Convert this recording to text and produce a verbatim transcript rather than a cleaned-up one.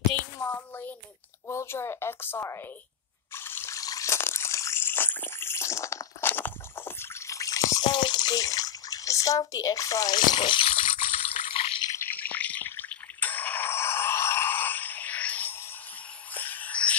Dayton Model A and Willdra X R A. Start with the Dayton. Start with the X R A first.